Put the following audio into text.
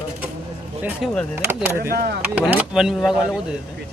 Rescue कर देते हैं, दे देते हैं, वन विभाग वालों को दे देते हैं।